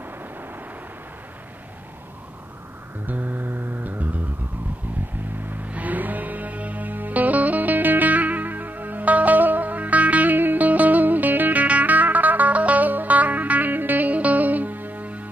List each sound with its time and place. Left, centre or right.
3.1 s music: right
5.4 s music: right